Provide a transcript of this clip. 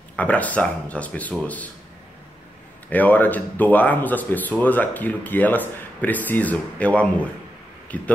Abraçarmos as pessoas. É hora de doarmos às pessoas aquilo que elas precisam, é o amor. Que